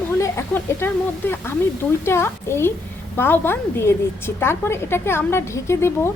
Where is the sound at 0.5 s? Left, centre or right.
Left.